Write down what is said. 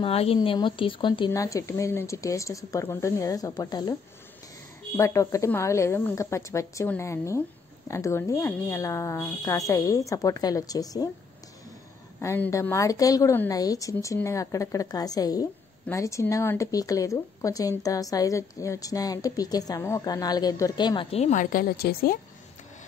మాగిందేమో తీసుకొని తిన్నా చెట్టు మీద నుంచి, టేస్ట్ సూపర్గా ఉంటుంది కదా సపోటాలు. బట్ ఒక్కటి మాగలేదు, ఇంకా పచ్చి పచ్చి ఉన్నాయన్నీ. అదిగోండి అన్నీ అలా కాసాయి సపోటకాయలు వచ్చేసి. అండ్ మామిడికాయలు కూడా ఉన్నాయి, చిన్న చిన్నగా అక్కడక్కడ కాసాయి. మరి చిన్నగా ఉంటే పీకలేదు, కొంచెం ఇంత సైజు వచ్చినాయంటే పీకేసాము. ఒక 4-5 దొరికాయి మాకు మామిడికాయలు వచ్చేసి.